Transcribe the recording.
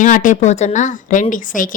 నేను అటే పోతున్నా, రండి సైకిల్.